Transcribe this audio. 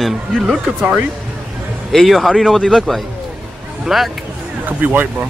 You look Qatari. Hey yo, how do you know what they look like? Black. It could be white, bro.